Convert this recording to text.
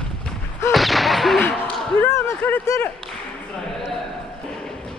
裏を抜かれてる。